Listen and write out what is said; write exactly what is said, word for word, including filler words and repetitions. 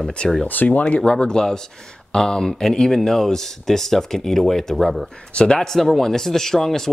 Material. So you wanna get rubber gloves, um, and even those, this stuff can eat away at the rubber. So that's number one. This is the strongest